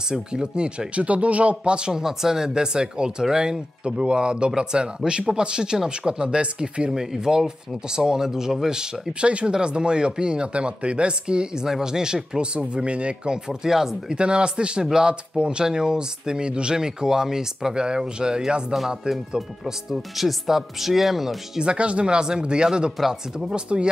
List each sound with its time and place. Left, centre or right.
0.1 s speech: right
6.9 s speech: centre
14.1 s speech: right; by 21.4 s centre
21.5 s speech: right